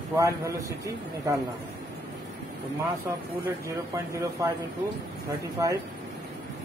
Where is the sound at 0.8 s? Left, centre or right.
Centre.